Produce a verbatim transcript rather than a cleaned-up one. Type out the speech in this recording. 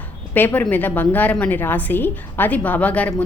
Paper మీద బంగారం అని రాసి అది బాబాగారి ముందు.